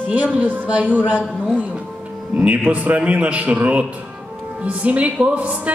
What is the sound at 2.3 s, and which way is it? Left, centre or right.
Music, right.